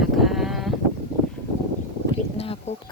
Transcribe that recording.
นะคะ คลิปหน้าพบ